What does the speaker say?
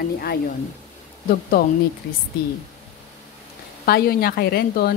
Ni Ayon. Dugtong ni Christy. Payo niya kay Rendon.